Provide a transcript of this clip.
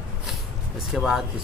इसके बाद।